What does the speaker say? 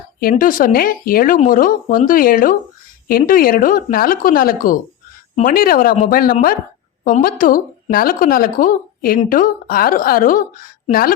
8073178244. ಮಣಿರವರ mobile number 9448664.